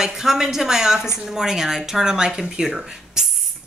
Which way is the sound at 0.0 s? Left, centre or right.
Centre.